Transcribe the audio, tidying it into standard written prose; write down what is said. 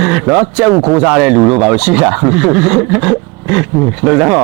နော်ကြက်ဥခိုးစားတဲ့လူတို့ဘာလို့ရှိလားလုံစမ်းပါ။